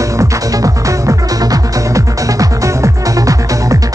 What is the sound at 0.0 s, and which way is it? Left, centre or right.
Music, right.